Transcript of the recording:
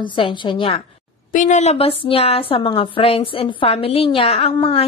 Konsensya niya. Pinalabas niya sa mga friends and family niya ang mga